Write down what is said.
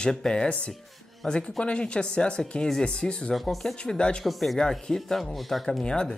GPS, mas aqui quando a gente acessa aqui em exercícios, ó, qualquer atividade que eu pegar aqui, tá? Vamos botar a caminhada.